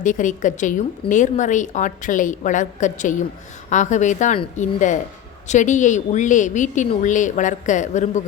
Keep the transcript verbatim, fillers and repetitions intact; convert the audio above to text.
அதிகரிக்கச் செய்யும், நேர்மறை ஆற்றலை வளர்க்கச் செய்யும். ஆகவேதான் இந்த செடியை உள்ளே, வீட்டின் உள்ளே வளர்க்க விரும்புகிறோம்.